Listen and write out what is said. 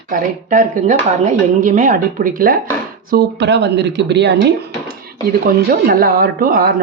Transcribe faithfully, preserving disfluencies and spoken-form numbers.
கரெக்டாக இருக்குங்க. பாருங்கள், எங்கேயுமே அடி பிடிக்கல. சூப்பராக வந்திருக்கு பிரியாணி. இது கொஞ்சம் நல்லா ஆறட்டும். ஆறு.